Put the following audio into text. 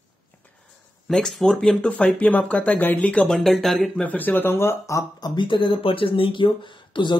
Next 4 PM to 5 PM आपका आता है गाइडली का बंडल टारगेट। मैं फिर से बताऊंगा, आप अभी तक अगर परचेज नहीं किए हो तो जरूर।